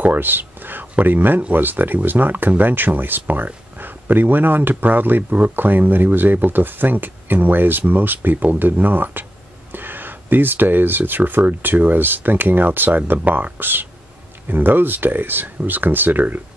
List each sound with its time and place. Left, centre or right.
0.0 s speech: right